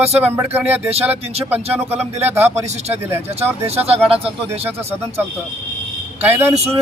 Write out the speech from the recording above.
बाबासाहेब आंबेडकरांनी या देशाला 395 कलम दिल्या, 10 परिशिष्ट दिल्या, ज्याच्यावर देशाचा गाडा चालतो, देशाचं सदन चालतं. कायदा आणि.